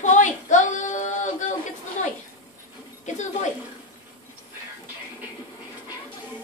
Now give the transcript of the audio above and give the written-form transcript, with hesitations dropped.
Point! Go, go, go, go, get to the point. Get to the point.